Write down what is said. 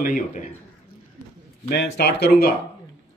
नहीं होते हैं। मैं स्टार्ट करूंगा।